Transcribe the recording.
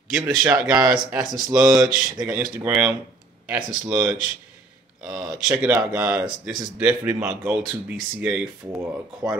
Give it a shot, guys. Acid Sludge. They got Instagram, Acid Sludge. Check it out, guys. This is definitely my go-to BCA for quite